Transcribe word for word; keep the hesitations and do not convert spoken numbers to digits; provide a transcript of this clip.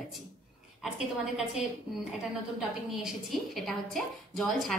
আজকে তোমাদের কাছে একটা নতুন টপিক নিয়ে এসেছি, সেটা হচ্ছে জল ছাড়া।